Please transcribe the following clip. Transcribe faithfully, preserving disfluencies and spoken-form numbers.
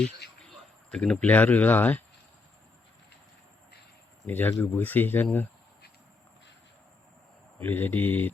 Kita kena pelihara lah eh. Kena jaga bersihkan ke. Boleh jadi.